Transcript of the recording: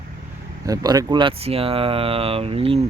Regulacja lin.